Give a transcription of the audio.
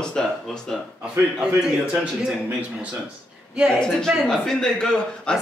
What's that? What's that? I think the attention thing makes more sense. Yeah, it depends. I think they go.